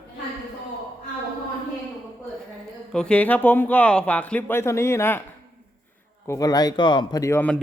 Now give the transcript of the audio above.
ท่านก็เอาฮอนแห้งลงมาเปิดอะไรเด้อ โอเคครับผมก็ฝากคลิปไว้เท่านี้นะ โกโกไลก็พอดีว่ามัน